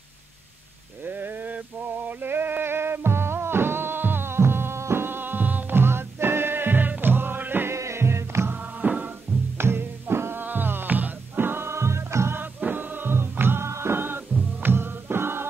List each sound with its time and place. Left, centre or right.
1.0 s a sound: right
2.0 s music: right
5.0 s music: right
7.7 s music: right
8.8 s music: right
9.6 s music: right
12.5 s music: right
13.7 s music: right
13.9 s music: right